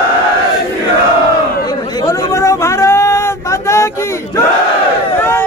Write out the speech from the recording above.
बोलो बोलो भारत माता की जय।